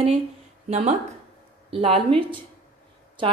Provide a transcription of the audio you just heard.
मैंने नमक, लाल मिर्च,